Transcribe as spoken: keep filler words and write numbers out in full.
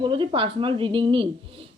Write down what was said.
বলবো যে personal reading নিন।